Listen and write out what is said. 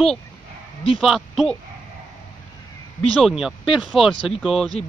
Di fatto, bisogna per forza di cose,